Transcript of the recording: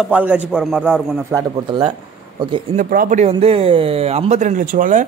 பால் காய்ச்சி போகிற மாதிரி தான் இருக்கும் இந்த ஃப்ளாட்டை பொறுத்தவரை. ஓகே, இந்த ப்ராப்பர்ட்டி வந்து 52 லட்ச ரூபாவில்.